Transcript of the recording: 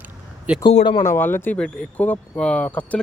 ఎక్కువ కూడా మన వాళ్ళకి ఎక్కువగా కత్తులు.